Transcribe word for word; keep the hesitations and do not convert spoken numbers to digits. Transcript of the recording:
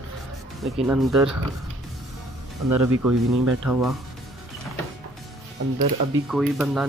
लेकिन अंदर अंदर अभी कोई भी नहीं बैठा हुआ, अंदर अभी कोई बंदा।